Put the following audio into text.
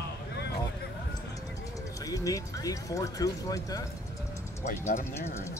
So you need four tubes like that? Why, you got them there? Or?